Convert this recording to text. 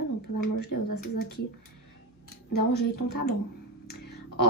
Não, pelo amor de Deus, essas aqui dá um jeito, não tá bom. Ó,